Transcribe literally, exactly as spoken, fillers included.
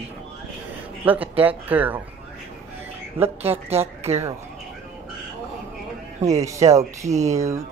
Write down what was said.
Look at that girl. Look at that girl. You're so cute.